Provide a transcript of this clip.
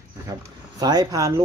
นะครับ สายพาน